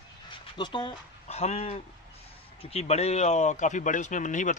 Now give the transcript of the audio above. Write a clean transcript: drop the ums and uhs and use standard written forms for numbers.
दोस्तों, हम क्योंकि काफ़ी बड़े उसमें नहीं बता।